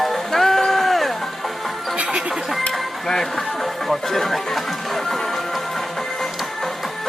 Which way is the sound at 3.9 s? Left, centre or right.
Centre.